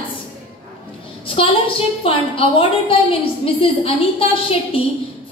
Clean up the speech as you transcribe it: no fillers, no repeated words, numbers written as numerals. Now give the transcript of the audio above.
Scholarship fund awarded by Mrs. Anita Shetty.